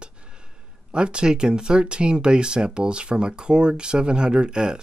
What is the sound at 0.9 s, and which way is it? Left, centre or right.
Speech, right.